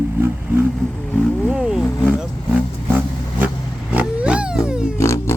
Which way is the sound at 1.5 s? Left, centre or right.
Centre.